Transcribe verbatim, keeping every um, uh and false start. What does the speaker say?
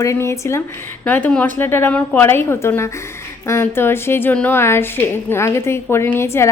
করে নিয়েছিলাম, নয়তো মশলাটার আমার করাই হতো না। তো সেই জন্য আর সে আগে থেকে করে নিয়েছি। আর।